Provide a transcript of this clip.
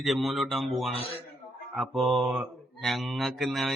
ജമ്മുവിലോട്ടാൻ പോവാണ്. അപ്പോ ഞങ്ങൾക്ക് ഇന്ന്.